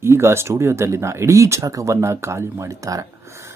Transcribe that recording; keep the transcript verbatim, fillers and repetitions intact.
ಈಗ ಸ್ಟುಡಿಯೋದಲ್ಲಿನ ಇಡೀ ಜಾಗವನ್ನ ಖಾಲಿ ಮಾಡಿದ್ದಾರೆ.